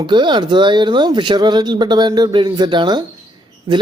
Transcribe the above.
നമുക്ക് അടുത്തതായി വരുന്നത് ഫിഷർ വെറൈറ്റിയിൽപ്പെട്ട ബാൻഡ് ബ്രീഡിംഗ് സെറ്റാണ്. ഇതിൽ.